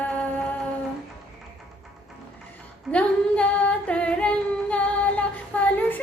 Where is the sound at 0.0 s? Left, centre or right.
Left.